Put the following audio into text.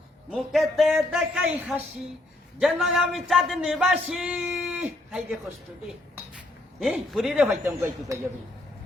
মুখেতে দেখাই হাসি, যেন আমি চাঁদ নিবাসী। হাই রে কষ্ট রে। হ্যাঁ, ফুরিরে পাইতাম কই তুকাই আমি।